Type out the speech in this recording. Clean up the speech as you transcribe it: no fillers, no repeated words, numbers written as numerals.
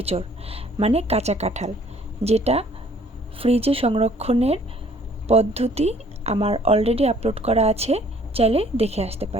এঁচোড় মানে কাঁচা কাঁঠাল, যেটা ফ্রিজে সংরক্ষণের পদ্ধতি আমার অলরেডি আপলোড করা আছে, চাইলে দেখে আসতে পারেন।